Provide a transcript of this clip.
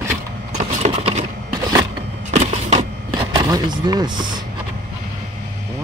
What is this?